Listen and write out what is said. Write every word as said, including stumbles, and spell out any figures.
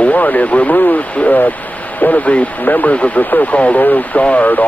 One, it removes uh, one of the members of the so-called old guard.